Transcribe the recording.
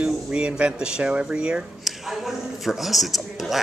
Reinvent the show every year? For us, it's a blast.